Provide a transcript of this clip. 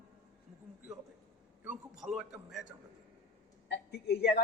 মুখোমুখি হবে এবং খুব ভালো একটা ম্যাচ আমরা দেখব। ঠিক এই জায়গা।